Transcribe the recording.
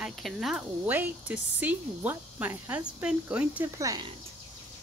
I cannot wait to see what my husband going to plant.